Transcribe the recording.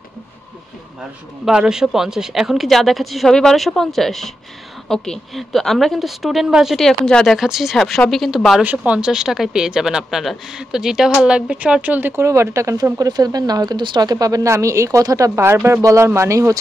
1250। এখন কি যা দেখাচ্ছি সবই 1250? ওকে, তো আমরা কিন্তু স্টুডেন্ট বাজেটে এখন যা দেখাচ্ছি সবই কিন্তু 1250 টাকায় পেয়ে যাবেন আপনারা। তো যেটা ভালো লাগবে চটজলদি করে অর্ডারটা কনফার্ম করে ফেলবেন, না হয় কিন্তু স্টকে পাবেন না। আমি এই কথাটা বারবার বলার মানেই হচ্ছে।